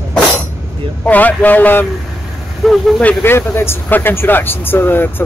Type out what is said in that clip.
Yeah. All right, well, we'll leave it there, but that's a quick introduction to